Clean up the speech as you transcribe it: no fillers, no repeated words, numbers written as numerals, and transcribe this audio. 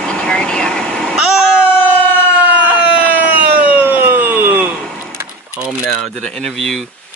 And you already are. Oh! Home now. Did an interview.